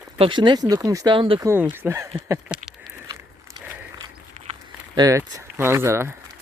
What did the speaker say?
Bak şunun hepsini dokunmuşlar, onu dokunmamışlar. Evet, manzara.